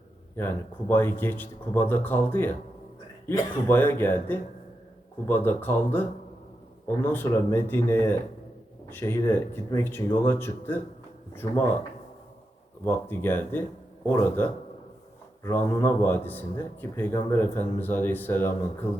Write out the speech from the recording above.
Yani Kuba'yı geçti. Kuba'da kaldı ya. İlk Kuba'ya geldi. Kuba'da kaldı. Ondan sonra Medine'ye, şehire gitmek için yola çıktı. Cuma vakti geldi. Orada Ranuna Vadisi'nde ki Peygamber Efendimiz Aleyhisselam'ın kıldığı